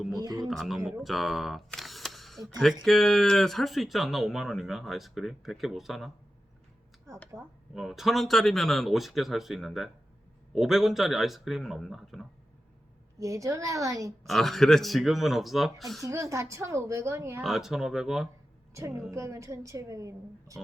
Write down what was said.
모두 나눠 먹자. 100개 살 수 있지 않나? 5만 원이면 아이스크림 100개 못 사나? 아빠? 1,000원짜리면은 50개 살 수 있는데 500원짜리 아이스크림은 없나, 하준아? 예전에만 있지. 아, 그래? 지금은 없어? 아, 지금 다 1,500원이야. 아, 1,500원? 1,600원, 1,700원.